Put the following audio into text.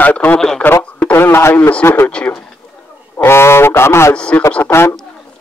Kama bixi karo. Talin lahaa in lasii xoojiyo oo gacmaha sii qabsataan.